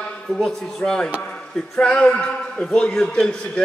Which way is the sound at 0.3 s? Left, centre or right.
Centre.